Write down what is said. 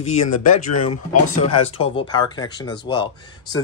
In the bedroom also has 12 volt power connection as well. So